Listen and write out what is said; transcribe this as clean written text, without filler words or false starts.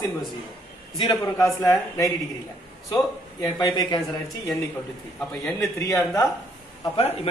Inverse 0 0 போகிறோம் காசுல 90 டிகிரியில். So by by cancel ஆயிடுச்சு, n equal to 3. அப்போ n 3 இருந்தா அப்போ.